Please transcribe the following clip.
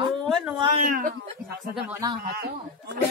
Saksade bon·ang hato.